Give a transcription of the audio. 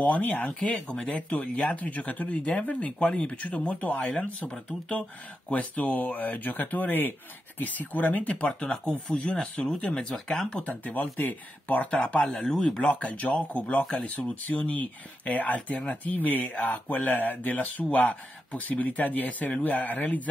Buoni anche, come detto, gli altri giocatori di Denver, nei quali mi è piaciuto molto Hyland, soprattutto questo giocatore che sicuramente porta una confusione assoluta in mezzo al campo, tante volte porta la palla lui, blocca il gioco, blocca le soluzioni alternative a quella della sua possibilità di essere lui a realizzare.